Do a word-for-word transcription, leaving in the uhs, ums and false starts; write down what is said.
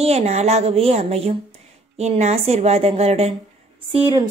இனிய நாளாகவே அமையும். என் ஆசீர்வாதங்களுடன் சீரும்.